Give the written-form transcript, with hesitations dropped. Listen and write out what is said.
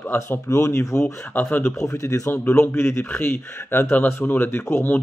À son plus haut niveau afin de profiter de l'embellie des prix internationaux, des cours mondiaux.